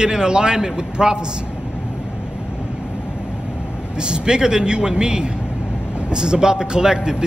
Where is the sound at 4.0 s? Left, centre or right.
Right.